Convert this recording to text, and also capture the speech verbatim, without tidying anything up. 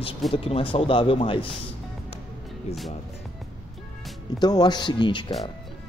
Disputa que não é saudável mais. Exato. Então eu acho o seguinte, cara.